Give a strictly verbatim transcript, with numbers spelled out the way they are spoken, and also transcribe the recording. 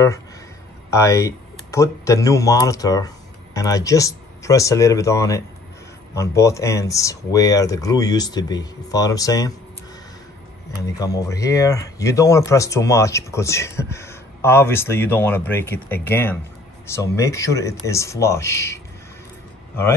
I put the new monitor and I just press a little bit on it on both ends where the glue used to be. You follow what I'm saying? And you come over here. You don't want to press too much because obviously you don't want to break it again. So make sure it is flush. All right.